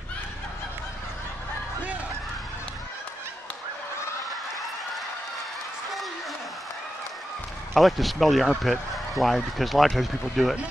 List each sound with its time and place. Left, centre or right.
7.7 s speech: centre